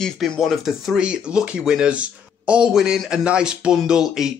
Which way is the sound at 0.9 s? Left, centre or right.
Centre.